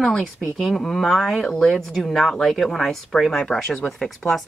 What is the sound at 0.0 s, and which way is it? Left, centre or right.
Speech, centre.